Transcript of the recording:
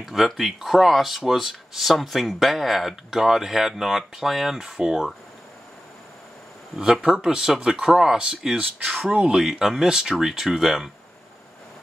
That the cross was something bad God had not planned for. The purpose of the cross is truly a mystery to them.